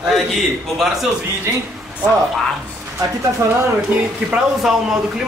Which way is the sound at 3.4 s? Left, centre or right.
Right.